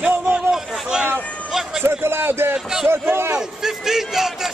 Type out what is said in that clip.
No, no, no. Circle out, Dad. Circle out. 15,